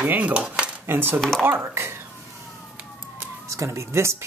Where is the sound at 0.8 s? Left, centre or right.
Right.